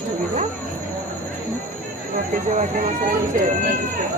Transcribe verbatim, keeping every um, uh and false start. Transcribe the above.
Bisa? Pakai pakai masalah.